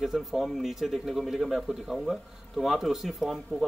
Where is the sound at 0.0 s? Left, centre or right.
Centre.